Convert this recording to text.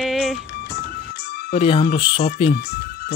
हाम्रो सपिङ।